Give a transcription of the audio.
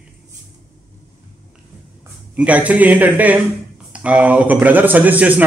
ఇంకా యాక్చువల్లీ ఏంటంటే ఒక బ్రదర్ సజెస్ట్ చేసిన.